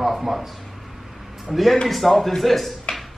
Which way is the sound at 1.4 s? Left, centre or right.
Centre.